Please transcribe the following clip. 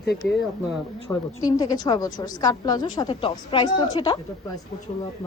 থেকে আপনার 6 বছর। 3 থেকে 6 বছর, স্কার্ট প্লাজোর সাথে টপস। প্রাইস পড়ছে এটা? এটা প্রাইস পড়ছে হলো আপনার।